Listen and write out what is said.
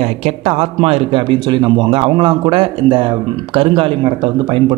கெட்ட ஆத்மா இருக்குது அப்படின்னு சொல்லி நம்புவாங்க. அவங்களாம் கூட இந்த கருங்காலி மரத்தை வந்து பயன்படுத்துவாங்க.